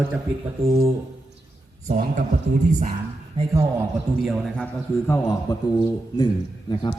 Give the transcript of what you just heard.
จะปิดประตู 2 กับประตูที่ 3 ให้เข้าออกประตูเดียวนะครับ ก็คือเข้าออกประตู 1 นะครับ